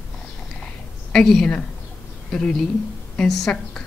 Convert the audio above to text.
اجي هنا relier un sac.